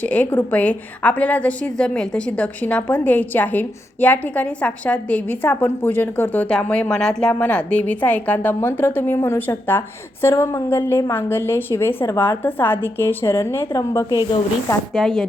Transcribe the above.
1 रुपये आपल्याला जशी जमेल तशी दक्षिणा पण द्यायची आहे. या ठिकाणी साक्षात देवीचा आपण पूजन करतो, त्यामुळे मनातल्या मनात देवीचा एखादा मंत्र तुम्ही म्हणू शकता. सर्व मंगल्ये मांगल्ये शिवे सर्वार्थ साधिके शरण्ये त्र्यंबके गौरी कात्यायनी.